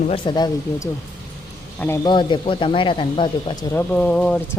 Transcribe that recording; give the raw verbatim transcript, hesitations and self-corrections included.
વરસાદ આવી ગયો જો, અને બધે પોતા માર્યા હતા ને બધું પાછું રબડ.